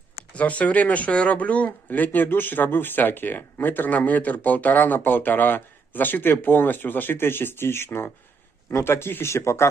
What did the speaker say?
За все время, що я роблю, летние души робив всякие. Метр на метр, полтора на полтора, зашитые полностью, зашитые частично. Но таких еще пока.